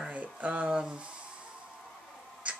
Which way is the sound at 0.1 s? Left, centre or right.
Right.